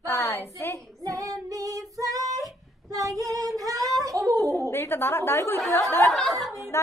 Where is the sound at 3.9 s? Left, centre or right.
Right.